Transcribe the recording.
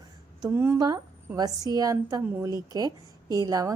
ತುಂಬ ವಸಿಯಂಥ ಮೂಲಿಕೆ ಈ ಲವಂಗ.